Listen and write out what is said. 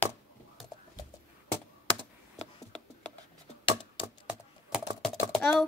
Oh.